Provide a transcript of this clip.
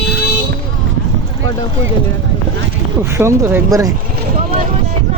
খুব সুন্দর একবারে।